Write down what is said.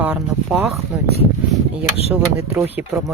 Гарно пахнуть, і якщо вони трохи.